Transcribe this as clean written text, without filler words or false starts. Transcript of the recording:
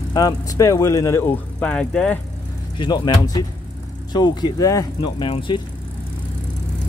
Spare wheel in a little bag there, which is not mounted. Toolkit there, not mounted.